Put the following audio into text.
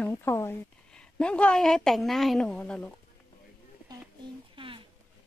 น้องพลอย น้องพลอยให้แต่งหน้าให้หนูเหรอลูก แต่งเองค่ะ